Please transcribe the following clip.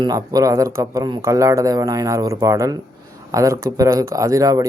அப்புறம் அதற்கப்புறம் கல்லாட தேவநாயனார் ஒரு பாடல், அதற்கு பிறகு அதிராவடி.